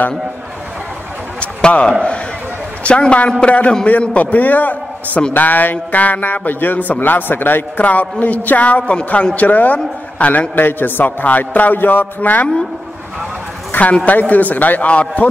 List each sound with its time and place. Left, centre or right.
1.4 s a man's voice: left
7.8 s a man's voice: left
10.5 s a man's voice: left
13.7 s a man's voice: left